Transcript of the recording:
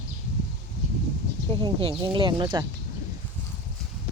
แห้งๆ แห้งแล้งเนาะจ้ะ